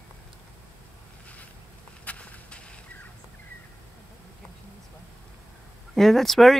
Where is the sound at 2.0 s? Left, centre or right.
Left.